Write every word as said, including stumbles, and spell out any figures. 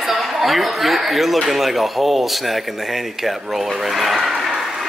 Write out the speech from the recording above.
You, you're, you're looking like a whole snack in the handicap roller right now.